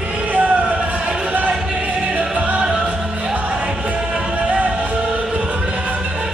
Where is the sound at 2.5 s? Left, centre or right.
Right.